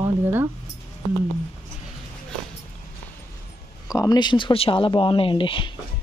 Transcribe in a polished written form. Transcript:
బాగుంది కదా. కాంబినేషన్స్ కూడా చాలా బాగున్నాయండి.